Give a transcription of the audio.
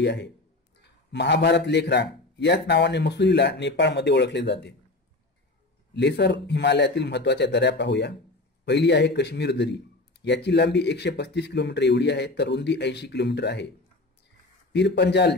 आहे. महाभारत लेख रांग याच नावाने मसुरीला नेपाळमध्ये ओळखले जाते. लेसर हिमालयातील महत्त्वाच्या दऱ्या पाहूया. पहिली आहे काश्मीर दरी. याची लांबी 135 किलोमीटर एवढी आहे, तर रुंदी 80 किलोमीटर आहे. पीर पंजाल.